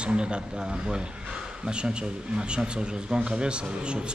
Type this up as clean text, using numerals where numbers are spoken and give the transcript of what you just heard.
Дней до боя. Начнется уже сгонка веса и чуть.